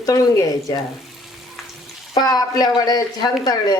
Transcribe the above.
तळून घ्यायच्या. पहा, आपल्या वड्या छान तळल्या.